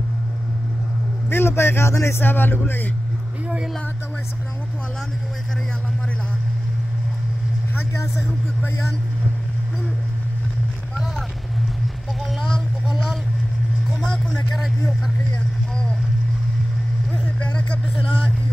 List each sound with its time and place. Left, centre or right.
1.3 s speech: left
2.2 s speech: left
3.4 s music: centre
12.3 s a sound: centre
13.8 s vehicle: centre
14.6 s speech: centre
17.4 s speech: left